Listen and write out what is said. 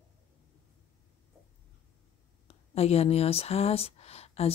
اگر نیاز هست از.